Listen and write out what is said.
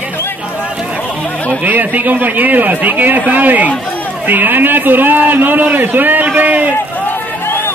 Ok, así compañeros, así que ya saben, si gas natural no lo resuelve.